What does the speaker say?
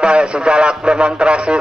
Baik si Jalak demonstrasi.